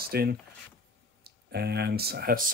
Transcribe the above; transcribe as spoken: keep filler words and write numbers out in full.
In and has.